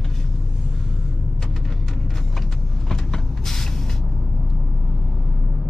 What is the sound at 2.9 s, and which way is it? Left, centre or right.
Vehicle, centre.